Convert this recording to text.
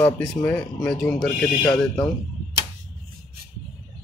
आप इसमें मैं जूम करके दिखा देता हूँ।